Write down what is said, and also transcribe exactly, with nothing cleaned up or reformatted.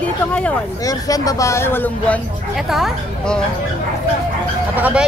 Dito ngayon. Persian babae, walong buwan. Ito? Oo. Napakabait.